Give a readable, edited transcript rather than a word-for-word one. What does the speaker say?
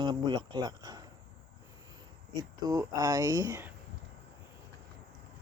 Mga bulaklak. Ito ay